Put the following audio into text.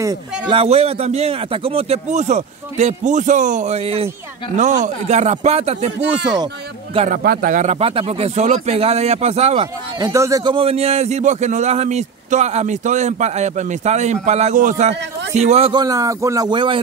La hueva también, hasta cómo te puso. Te puso, no, garrapata te puso. Garrapata, garrapata, porque solo pegada ella pasaba. Entonces, ¿cómo venía a decir vos que no das amistades empalagosas si vos con la hueva?